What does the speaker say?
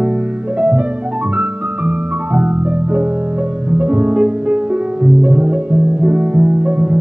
(no speech)